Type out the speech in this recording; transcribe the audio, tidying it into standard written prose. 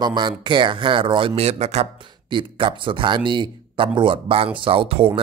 ประมาณแค่ 500 เมตรนะครับ ติดกับสถานีตำรวจบางเสาธง